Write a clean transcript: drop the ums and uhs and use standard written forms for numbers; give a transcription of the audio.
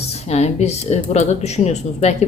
Yani biz burada düşünüyorsunuz. Belki.